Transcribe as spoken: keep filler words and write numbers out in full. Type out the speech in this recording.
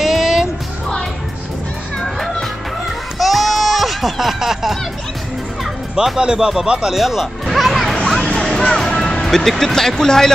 بطلة بابا بطلة، يلا. بدك تطلعي كل هاي.